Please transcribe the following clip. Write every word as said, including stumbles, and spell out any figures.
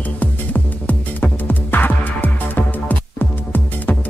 (no speech)